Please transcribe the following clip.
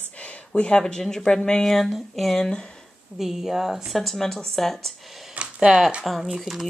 We have a gingerbread man in the sentimental set that you could use.